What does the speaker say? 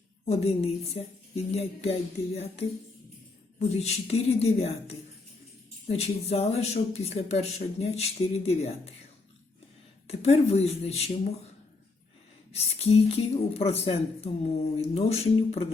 Одиниця віднять 5 дев'ятих буде 4 дев'ятих. Значить, залишок після першого дня 4 дев'ятих. Тепер визначимо, скільки у процентному відношенню.